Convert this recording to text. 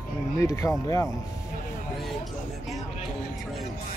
You need to calm down.